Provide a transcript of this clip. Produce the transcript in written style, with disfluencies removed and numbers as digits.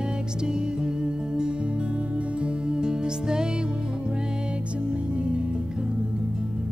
Rags to use, they were rags of many colors.